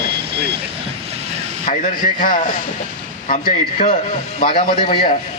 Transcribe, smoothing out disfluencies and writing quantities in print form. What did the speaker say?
हैदर शेख हा आमच्या इटकळ भागामध्ये भैया.